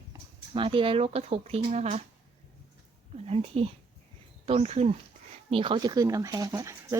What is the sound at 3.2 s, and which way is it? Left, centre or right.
Speech, right.